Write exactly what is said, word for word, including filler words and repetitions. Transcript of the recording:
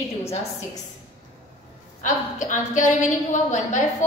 To ज़ा six. अब क्या रिमेनिंग हुआ? One by four.